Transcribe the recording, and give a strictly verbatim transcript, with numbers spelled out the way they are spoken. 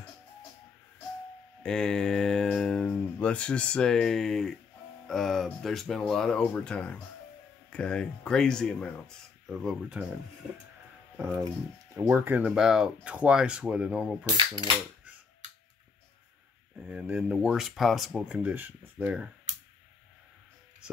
And let's just say uh, there's been a lot of overtime. Okay, crazy amounts of overtime. Um, working about twice what a normal person works, and in the worst possible conditions there.